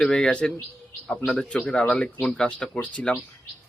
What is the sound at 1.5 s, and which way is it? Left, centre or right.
Speech, centre.